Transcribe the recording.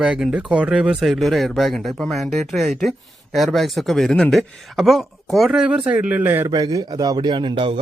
Bag ഉണ്ട്, co driver സൈഡിലൊരു air bag ഉണ്ട്. ഇപ്പോൾ മാൻഡേറ്ററി ആയിട്ട് എയർ ബാഗ്സ് ഒക്കെ വരുന്നുണ്ട്. അപ്പോൾ കോ ഡ്രൈവർ സൈഡിലുള്ള എയർ ബാഗ് അത് അവിടെയാണ് ഉണ്ടാവുക.